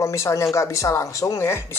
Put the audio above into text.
Kalau misalnya nggak bisa langsung ya, di